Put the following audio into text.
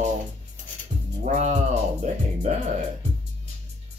Round. They ain't bad.